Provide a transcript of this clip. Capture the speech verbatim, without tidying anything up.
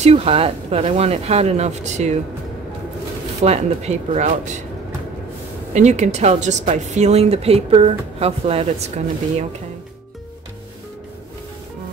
Too hot, but I want it hot enough to flatten the paper out. And you can tell just by feeling the paper how flat it's gonna be, okay?